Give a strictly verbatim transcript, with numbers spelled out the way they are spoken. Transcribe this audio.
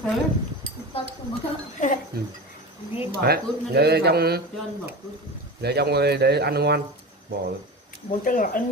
Ừ. Đấy, để trong để trong để ăn ngon. Bỏ. Bố cho ăn.